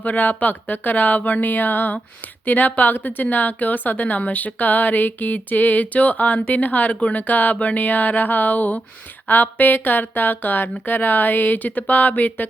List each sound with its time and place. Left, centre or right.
0.0 s a woman's voice: left
6.9 s speech: left
7.2 s a woman's voice: left